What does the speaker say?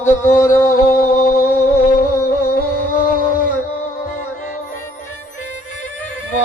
જતો રહ્યો.